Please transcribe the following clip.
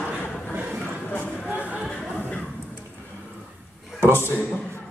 Prosím.